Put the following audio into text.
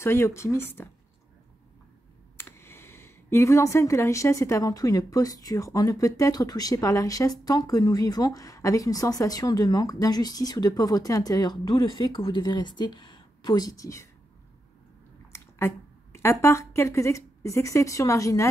Soyez optimiste. Il vous enseigne que la richesse est avant tout une posture. On ne peut être touché par la richesse tant que nous vivons avec une sensation de manque, d'injustice ou de pauvreté intérieure, d'où le fait que vous devez rester positif. À part quelques exceptions marginales,